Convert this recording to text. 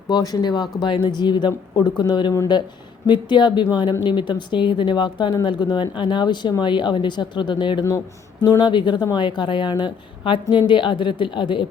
ഭോഷന്റെ വാക്ക് ഭയന്ന് ജീവിതം ഒടുക്കുന്നവരുമുണ്ട്. മിഥ്യാഭിമാനം നിമിത്തം സ്നേഹിതന് വാഗ്ദാനം നൽകുന്നവൻ അനാവശ്യമായി അവന്റെ ശത്രുത നേടുന്നു. നുണ വികൃതമായ കറയാണ്. അജ്ഞന്റെ അധരത്തിൽ അത്.